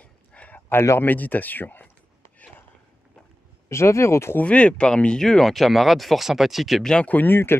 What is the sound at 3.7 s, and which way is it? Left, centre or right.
Speech, left.